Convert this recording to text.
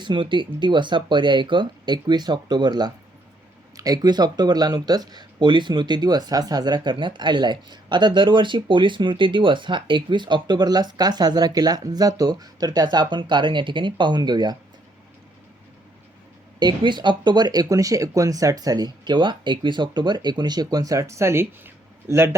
स्मृती दिवस हा पर्याय 21 ऑक्टोबरला. 21 ऑक्टोबरला नुकतंच पोलीस स्मृती दिवस हा साजरा करण्यात आलेला आहे. आता दरवर्षी पोलीस स्मृती दिवस हा 21 ऑक्टोबरलाच का साजरा केला जातो, तर त्याचा आपण कारण या ठिकाणी पाहून घेऊया. 21 ऑक्टोबर 1959 साली, केव्हा? 21 ऑक्टोबर 1959 साली लडाख.